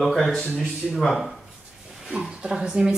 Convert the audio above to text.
Lokal 32. No, to trochę z niemieckiego.